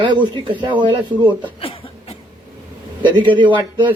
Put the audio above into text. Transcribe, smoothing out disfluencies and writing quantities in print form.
सगळ्या गोष्टी कशा व्हायला सुरू होतात. कधी कधी वाटतं.